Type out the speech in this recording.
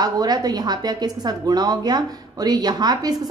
हो रहा है तो यहाँ पे आके इसके साथ गुणा हो गया और ये यहाँ पे इसके।